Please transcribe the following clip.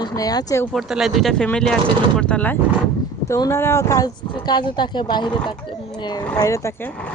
নেই, আছে উপরতলায় দুইটা ফ্যামিলি আছে উপরতলায়। তো ওনারাও কাজে থাকে, বাইরে থাকে, মানে বাইরে থাকে।